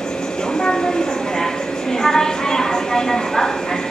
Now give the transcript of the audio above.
4番乗り場から三原行きへ発車いたします。